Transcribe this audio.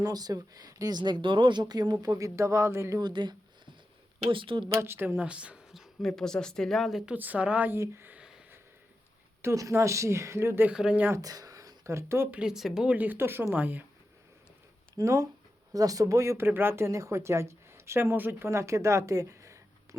Носив різних дорожок, йому повіддавали люди. Ось тут, бачите, в нас ми позастеляли, тут сараї, тут наші люди хранять картоплі, цибулі, хто що має. Но за собою прибрати не хочуть. Ще можуть понакидати.